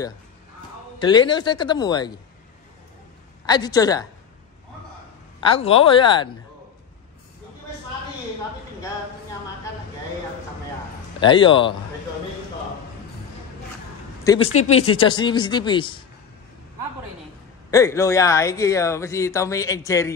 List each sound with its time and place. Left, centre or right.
0.9 s speech: centre
3.4 s speech: centre
5.4 s speech: centre
11.1 s speech: centre
14.4 s speech: left
15.0 s speech: centre
17.6 s speech: centre